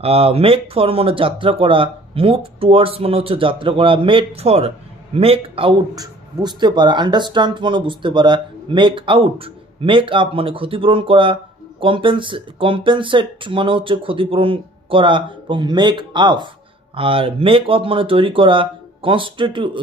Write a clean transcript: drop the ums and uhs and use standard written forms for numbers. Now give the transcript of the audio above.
make for মানে যাত্রা করা, মুভ টুয়ার্ডস মানে হচ্ছে যাত্রা করা, made for, make out বুঝতে পারা, আন্ডারস্ট্যান্ড মানে বুঝতে পারা, make out, make up মানে ক্ষতিপূরণ করা, কম্পেনসেট মানে হচ্ছে ক্ষতিপূরণ করা এবং make up, R make of মানে তৈরি করা,